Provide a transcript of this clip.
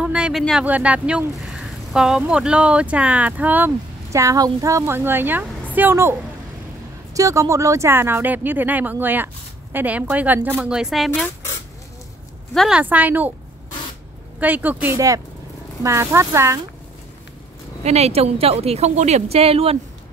Hôm nay bên nhà vườn Đạt Nhung có một lô trà thơm, trà hồng thơm mọi người nhé, siêu nụ. Chưa có một lô trà nào đẹp như thế này mọi người ạ. Đây để em quay gần cho mọi người xem nhé. Rất là sai nụ. Cây cực kỳ đẹp mà thoát dáng. Cây này trồng chậu thì không có điểm chê luôn.